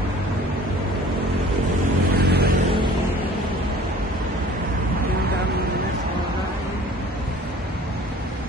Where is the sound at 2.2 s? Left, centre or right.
Right.